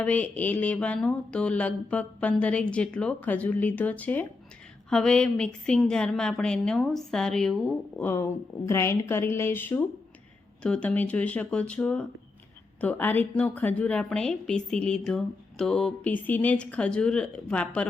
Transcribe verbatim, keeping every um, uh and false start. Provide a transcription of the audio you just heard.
આવે એ લેવાનો. તો લગભગ પંદરેક જેટલો ખજૂર લીધો છે. હવે મિક્સિંગ જારમાં આપણે એનું સારું એવું ગ્રાઇન્ડ કરી લઈશું. તો તમે જોઈ શકો છો, તો આ રીતનો ખજૂર આપણે પીસી લીધો. તો પીસીને જ ખજૂર વાપર.